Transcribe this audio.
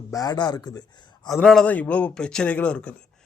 பேடாக இருக்குது. அதனால தான் இவ்வளவு பிரச்சனைகளும் இருக்குது.